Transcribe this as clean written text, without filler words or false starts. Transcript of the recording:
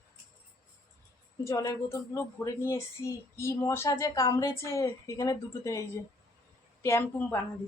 জলের বোতলগুলো ভরে নিয়ে এসেছি। কি মশা যে কামড়েছে এখানে দুটোতে, এই যে ট্যাম টুম বানা।